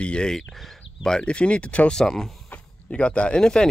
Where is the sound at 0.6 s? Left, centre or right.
Centre.